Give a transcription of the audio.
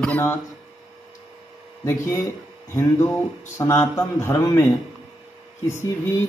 वैद्यनाथ। देखिए, हिंदू सनातन धर्म में किसी भी